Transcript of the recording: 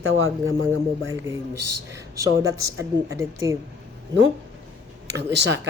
Tawag nga mga mobile games. So that's addictive, no? Ang isa.